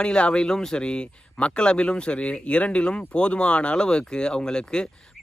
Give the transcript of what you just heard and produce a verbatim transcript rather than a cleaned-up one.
மாநில அவையிலும் சரி, மக்களவையிலும் சரி, இரண்டிலும் போதுமான அளவுக்கு அவங்களுக்கு.